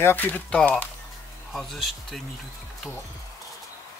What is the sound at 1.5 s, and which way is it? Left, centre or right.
Speech, centre.